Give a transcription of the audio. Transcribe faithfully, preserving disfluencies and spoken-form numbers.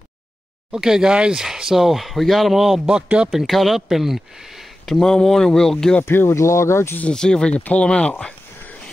Okay guys, so we got them all bucked up and cut up, and tomorrow morning we'll get up here with the log arches and see if we can pull them out.